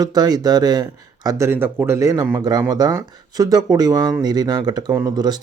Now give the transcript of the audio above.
ಇದ್ದಾರೆ. ಆದ್ದರಿಂದ ಕೂಡಲೇ ನಮ್ಮ ಗ್ರಾಮದ ಶುದ್ಧ ಕುಡಿಯುವ ನೀರಿನ ಘಟಕವನ್ನು ದುರಸ್ತಿ.